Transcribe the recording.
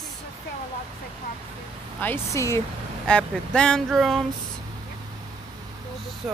I see epidendrums. So